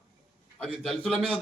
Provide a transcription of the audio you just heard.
అది దళితుల మీద.